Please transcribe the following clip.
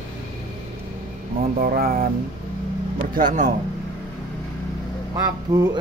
Montoran mergakno mabuk.